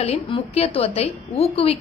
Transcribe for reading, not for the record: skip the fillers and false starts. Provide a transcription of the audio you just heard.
முக்கியத்துவத்தை ஊக்குவிக்க.